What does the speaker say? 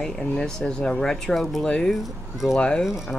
And this is a RetroBlue Glow, and